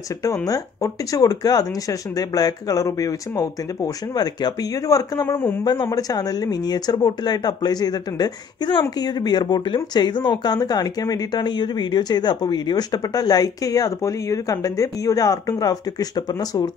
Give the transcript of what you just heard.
വെച്ചിട്ട് ഒന്ന് ഒട്ടിച്ചു കൊടുക്കുക. അതിനുശേഷം ഇതേ ബ്ലാക്ക് കളർ ഉപയോഗിച്ച് മൗത്തിന്റെ പോർഷൻ വരയ്ക്കുക. അപ്പോൾ ഈ ഒരു വർക്ക് നമ്മൾ മുമ്പ് നമ്മുടെ ചാനലിൽ മിനിയേച്ചർ ബോട്ടിലായിട്ട് അപ്ലൈ ചെയ്തിട്ടുണ്ട്. ഇത് നമുക്ക് ഈ ഒരു ബിയർ ബോട്ടിലും ചെയ്ത് നോക്കാമെന്ന് കാണിക്കാൻ വേണ്ടിയിട്ടാണ് ഈ ഒരു വീഡിയോ ചെയ്തത്. അപ്പോൾ വീഡിയോ ഇഷ്ടപ്പെട്ടാൽ ലൈക്ക് ചെയ്യുക. അതുപോലെ ഈ ഒരു കണ്ടന്റ്, ഈ ഒരു ആർട്ടും ക്രാഫ്റ്റും ഒക്കെ ഇഷ്ടപ്പെടുന്ന സുഹൃത്തുക്കൾ